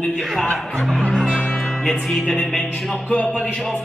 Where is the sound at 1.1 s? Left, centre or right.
Centre.